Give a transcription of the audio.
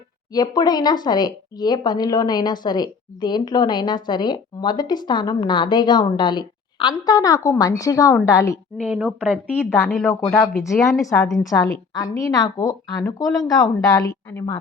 ఎప్పుడైనా సరే, ఏ పనిలోనైనా సరే, దేంట్లోనైనా సరే మొదటి స్థానం నాదేగా ఉండాలి. అంతా నాకు మంచిగా ఉండాలి. నేను ప్రతి దానిలో కూడా విజయాన్ని సాధించాలి. అన్నీ నాకు అనుకూలంగా ఉండాలి అని.